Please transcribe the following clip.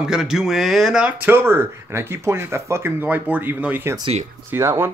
I'm going to do in October. And I keep pointing at that fucking whiteboard even though you can't see it. See that one?